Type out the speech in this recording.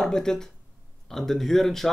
Arbeitet an den höheren Chakren.